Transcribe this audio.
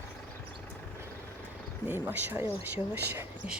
İneyim aşağı yavaş yavaş.